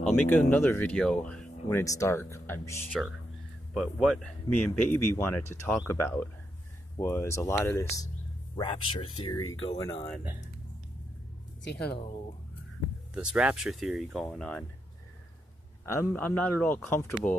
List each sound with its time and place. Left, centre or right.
0.5 s speech: centre
9.4 s speech: left
9.8 s speech: centre
11.6 s speech: left
13.1 s speech: centre
15.8 s speech: centre